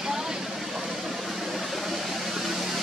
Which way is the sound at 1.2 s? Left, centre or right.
Centre.